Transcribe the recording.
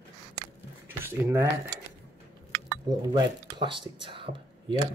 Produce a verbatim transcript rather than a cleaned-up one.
Just in there, a little red plastic tab. Yeah.